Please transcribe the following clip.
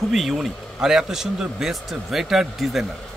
খুবই ইউনিক আর এত সুন্দর best better designer.